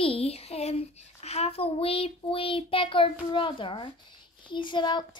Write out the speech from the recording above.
I have a way, way bigger brother. He's about